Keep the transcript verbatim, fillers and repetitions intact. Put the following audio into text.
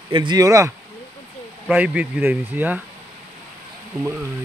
L G U ra. Private gyud ni siya. Umay.